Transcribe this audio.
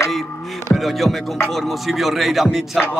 Pero yo me conformo si veo reír a mi chaval.